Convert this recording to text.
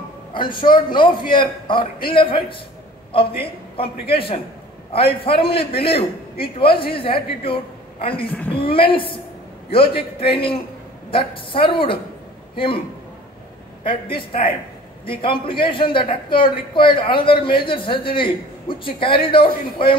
And showed no fear or ill effects of the complication. I firmly believe it was his attitude and his immense yogic training that served him at this time. The complication that occurred required another major surgery, which he carried out in Coimbatore.